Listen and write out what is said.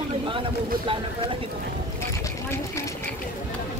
Baka namumutla na pala.